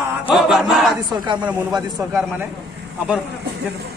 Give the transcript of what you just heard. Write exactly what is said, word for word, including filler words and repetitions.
ବ୍ରାହ୍ମଣବାଦୀ ସରକାର ମାନେ, ମନୁବାଦୀ ସରକାର ମାନେ ଆମର ଯେନ୍।